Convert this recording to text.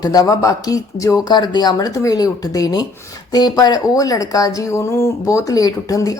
اٹھدا وا۔ باقی جو گھر دے امرت ویلے اٹھدے نیں تے پر اوہ لڑکا جی، اوہنوں بہت لیٹ اٹھن دی۔